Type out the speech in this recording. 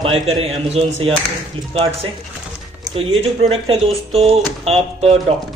Bye करें Amazon से या फिर फ्लिपकार्ट से। तो ये जो प्रोडक्ट है दोस्तों, आप